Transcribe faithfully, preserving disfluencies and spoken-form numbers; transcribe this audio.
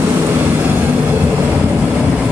(no speech)